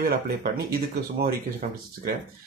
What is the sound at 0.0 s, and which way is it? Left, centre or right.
Speech, right.